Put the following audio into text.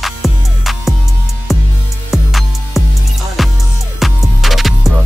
(no speech)